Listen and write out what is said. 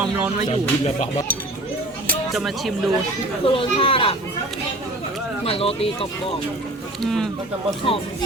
ความร้อนไว้อยู่ จะมาชิมดู คือรสชาติอ่ะ เหมือนโรตีกรอบ อืม ๆหอม